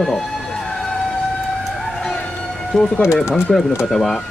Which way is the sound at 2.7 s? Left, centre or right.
Centre.